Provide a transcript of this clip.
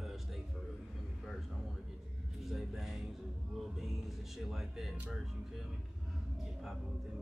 State for real, you feel me? First, I want to get Zay Bangs and Lil Beans and shit like that first, you feel me? Get popping with them.